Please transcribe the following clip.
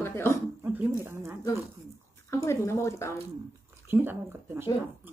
것 같아요. 둘이 먹는 게 딱 맞네. 응. 한꺼번에 두 명 먹으니까. 김에 싸 먹으니까 더 맛있다.